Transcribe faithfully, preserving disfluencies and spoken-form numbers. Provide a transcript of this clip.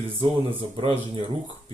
Стилізоване зображення рук.